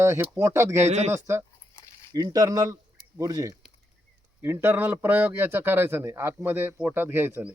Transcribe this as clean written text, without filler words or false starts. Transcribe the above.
हे पोटात घ्यायचं नसतं. इंटरनल गुरुजी, इंटरनल प्रयोग याचा करायचा नाही, आतमध्ये पोटात घ्यायचं नाही.